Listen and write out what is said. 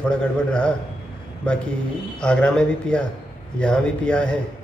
थोड़ा गड़बड़ रहा, बाकी आगरा में भी पिया, यहाँ भी पिया है।